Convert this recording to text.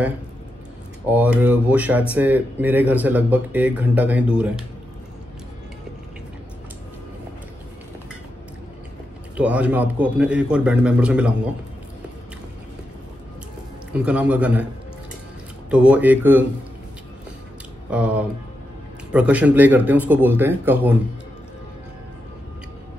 और वो शायद से मेरे घर से लगभग 1 घंटा कहीं दूर है। तो आज मैं आपको अपने एक और बैंड मेंबर से मिलाऊंगा, उनका नाम गगन है। तो वो एक परकशन प्ले करते हैं, उसको बोलते हैं कहोन।